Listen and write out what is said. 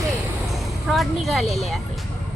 हे फ्रॉड निघालेले आहे.